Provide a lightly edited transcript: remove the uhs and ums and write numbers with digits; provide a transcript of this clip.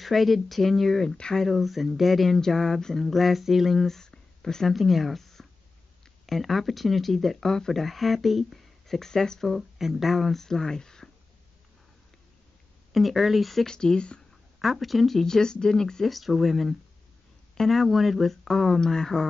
Traded tenure and titles and dead-end jobs and glass ceilings for something else, an opportunity that offered a happy, successful, and balanced life. In the early 60s, opportunity just didn't exist for women, and I wanted with all my heart.